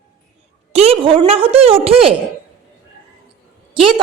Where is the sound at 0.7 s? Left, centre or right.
Right.